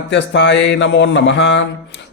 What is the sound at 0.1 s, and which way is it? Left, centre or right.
Speech, left.